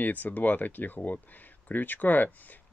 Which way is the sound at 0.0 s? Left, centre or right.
Left.